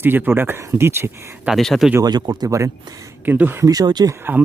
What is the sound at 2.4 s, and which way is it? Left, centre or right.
Speech, right.